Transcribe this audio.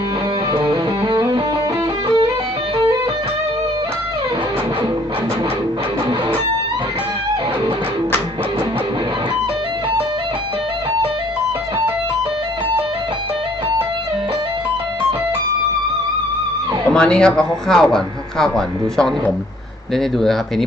ประมาณนี้ครับเอาคร่าวๆก่อนคร่าวๆก่อนดูช่องที่ผมเล่นให้ดูนะครับเพลงนี้